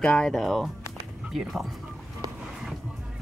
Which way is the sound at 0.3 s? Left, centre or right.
Centre.